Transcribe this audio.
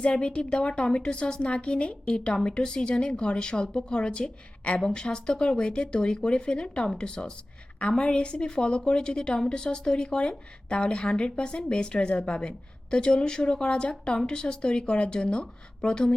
Preservative দেওয়া tomato sauce না কিনে এই টমেটো সিজনে ঘরে স্বল্প খরচে এবং স্বাস্থ্যকর ওয়েতে তৈরি করে ফেলুন টমেটো সস। আমার রেসিপি ফলো করে যদি টমেটো সস তৈরি করেন তাহলে 100% বেস্ট রেজাল্ট পাবেন। তো চলুন শুরু করা যাক। টমেটো সস তৈরি করার জন্য প্রথমে